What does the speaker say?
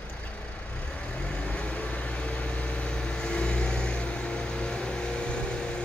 (no speech)